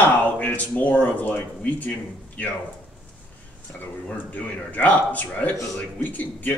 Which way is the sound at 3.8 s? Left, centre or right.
Left.